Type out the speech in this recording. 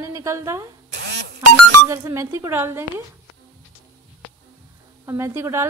निकलता है। हम इधर से मेथी को डाल देंगे और मेथी को डाल।